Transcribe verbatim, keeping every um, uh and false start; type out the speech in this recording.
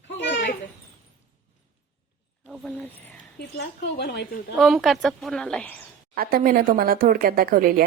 खाऊ बनवायचं. खाऊ बनवायचं. तिथला खाऊ बनवायचं होतं. ओमकारचा फोन आलाय. आता मी ना तुम्हाला थोडक्यात दाखवलेली.